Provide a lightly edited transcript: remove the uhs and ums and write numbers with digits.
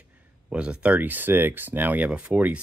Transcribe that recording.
Was a 36. Now we have a 40.